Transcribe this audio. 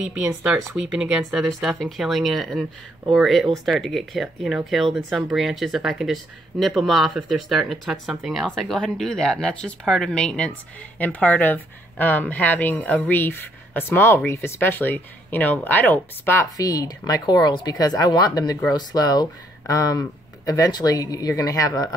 And start sweeping against other stuff and killing it, and or it will start to get killed. In some branches, if I can just nip them off if they're starting to touch something else, I go ahead and do that. And that's just part of maintenance and part of having a reef, a small reef especially. You know, I don't spot feed my corals because I want them to grow slow. Eventually you're going to have a